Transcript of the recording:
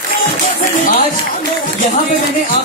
आज यहाँ पे मैंने आप।